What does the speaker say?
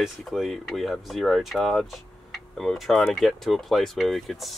Basically, we have zero charge, and we were trying to get to a place where we could